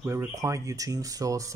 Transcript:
will require you to install